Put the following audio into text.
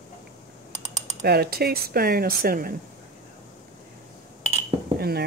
About a teaspoon of cinnamon in there.